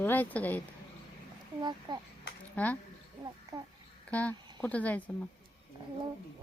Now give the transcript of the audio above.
राहायचं का इथं? हा का? कुठं जायचं मग?